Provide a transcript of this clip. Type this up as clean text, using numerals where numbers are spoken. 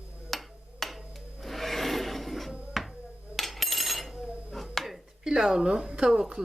Evet, pilavlı, tavuklu.